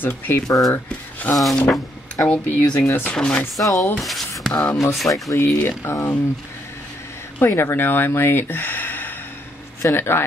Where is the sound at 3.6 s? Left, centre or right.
Left.